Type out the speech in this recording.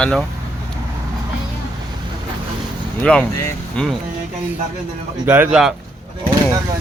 Ano? Lang. Dahil sa... Oo.